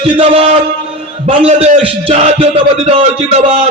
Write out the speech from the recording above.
জিন্দাবাদ, বাংলাদেশ জাতীয়তাবাদী দল জিন্দাবাদ।